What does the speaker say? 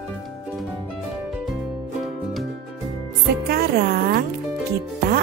Sekarang kita